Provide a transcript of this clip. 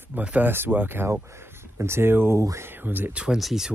My first workout until, what was it, 20 to